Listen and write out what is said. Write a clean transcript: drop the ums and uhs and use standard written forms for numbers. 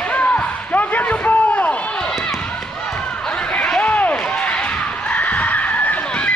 Go get the ball! Go!